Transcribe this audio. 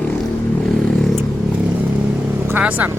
ลูกค้าสั่ง